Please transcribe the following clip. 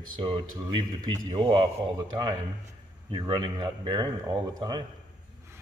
So to leave the PTO off all the time, you're running that bearing all the time.